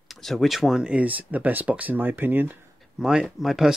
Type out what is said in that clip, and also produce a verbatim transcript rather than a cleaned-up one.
So which one is the best box in my opinion? My, my personal